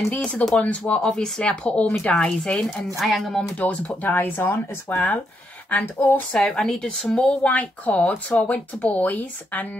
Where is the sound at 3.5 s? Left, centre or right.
Left.